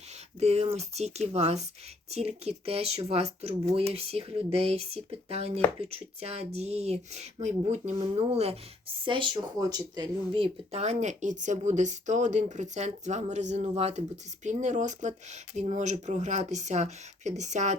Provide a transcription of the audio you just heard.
Дивимось тільки вас, тільки те, що вас турбує, всіх людей, всі питання, почуття, дії, майбутнє, минуле, все, що хочете, любі питання, і це буде 101% з вами резонувати, бо це спільний розклад, він може програтися 50.